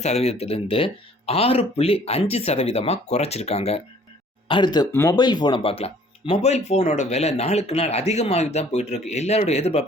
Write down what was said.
சதவீதத்திலிருந்து 6.5% குறைச்சிருக்காங்க. அடுத்து மொபைல் ஃபோனை பார்க்கலாம். மொபைல் ஃபோனோட விலை நாளுக்கு நாள் அதிகமாகி தான் போயிட்டு இருக்கு. எல்லாரோட எதிர்பார்ப்பு.